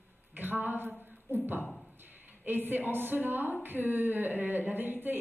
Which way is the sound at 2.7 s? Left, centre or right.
Right.